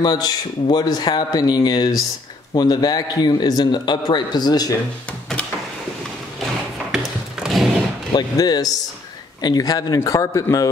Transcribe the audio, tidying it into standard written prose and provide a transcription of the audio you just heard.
Much what is happening is when the vacuum is in the upright position, like this, and you have it in carpet mode,